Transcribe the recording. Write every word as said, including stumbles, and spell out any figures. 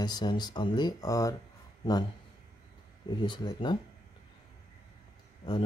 License only or none. If you select none, uh,